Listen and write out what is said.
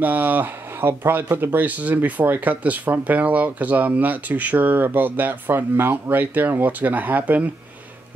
I'll probably put the braces in before I cut this front panel out because I'm not too sure about that front mount right there and what's going to happen.